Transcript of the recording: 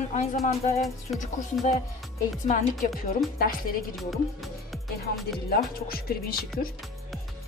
Aynı zamanda sürücü kursunda eğitmenlik yapıyorum. Derslere giriyorum. Elhamdülillah. Çok şükür bin şükür.